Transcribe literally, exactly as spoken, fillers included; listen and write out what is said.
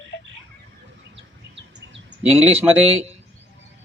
इंग्लिशमध्ये.